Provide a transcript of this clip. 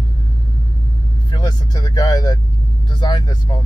If you listen to the guy that designed this